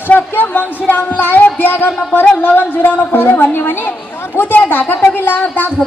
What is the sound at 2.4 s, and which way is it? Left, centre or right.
A woman's voice, left.